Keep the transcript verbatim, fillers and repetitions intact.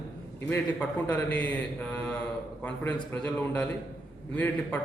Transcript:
Immediately పట్టుకుంటారని confidence ప్రజల్లో ఉండాలి. Immediately.